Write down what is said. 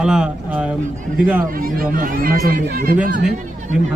చాలా ఇదిగా మీరు ఉన్నటువంటి గ్రీవెన్స్ని మేము.